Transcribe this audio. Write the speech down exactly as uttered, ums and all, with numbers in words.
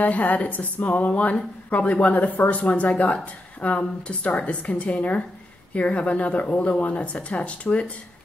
I had. It's a smaller one, probably one of the first ones I got um, to start this container. Here I have another older one that's attached to it.